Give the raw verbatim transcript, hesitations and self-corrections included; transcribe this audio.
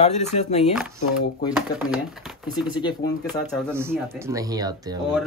Charger इसके साथ नहीं है तो कोई दिक्कत नहीं है, किसी किसी के फ़ोन के साथ चार्जर नहीं आते। नहीं आते हैं। और।